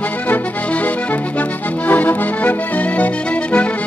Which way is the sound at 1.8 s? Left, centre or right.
Left.